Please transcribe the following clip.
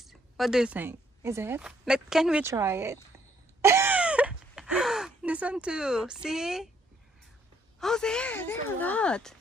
What do you think? Is it? Like, can we try it? This one too. See? Oh, there are a lot.